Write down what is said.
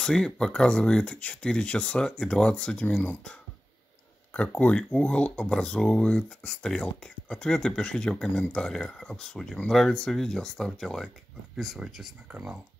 Часы показывает 4 часа и 20 минут. Какой угол образовывают стрелки? Ответы пишите в комментариях, обсудим. Нравится видео, ставьте лайки, подписывайтесь на канал.